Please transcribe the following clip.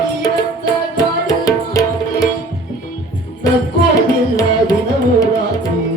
ನೀನಂತ ಗಾಡಿ ಮಾಡಿ ನಕ್ಕೋದಿಲ್ಲ ದಿನವೂ ರಾತ್ರಿ.